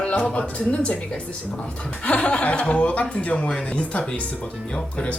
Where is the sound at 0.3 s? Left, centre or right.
Left.